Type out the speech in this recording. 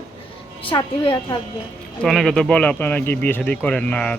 সাথী হইয়া থাকবে। তো অনেকে তো বলে আপনারা কি বিয়ে শাদী করেন না।